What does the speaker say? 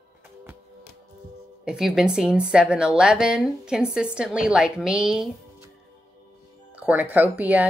If you've been seeing 7-Eleven consistently like me, cornucopia,